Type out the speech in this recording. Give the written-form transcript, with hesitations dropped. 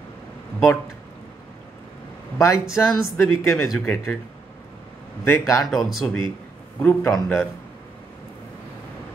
But by chance they became educated, they can't also be grouped under.